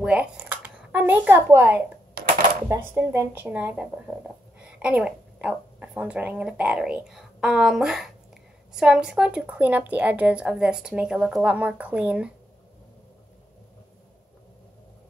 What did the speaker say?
With a makeup wipe. The best invention I've ever heard of. Anyway, oh, my phone's running out of battery. So I'm just going to clean up the edges of this to make it look a lot more clean.